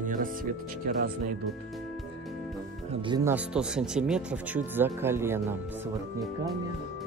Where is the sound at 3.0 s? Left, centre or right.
Centre.